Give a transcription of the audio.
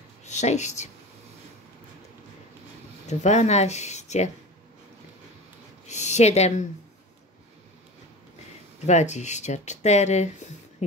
6, 12, 7, 24.